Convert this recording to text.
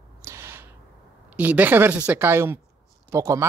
Y deje ver si se cae un poco más.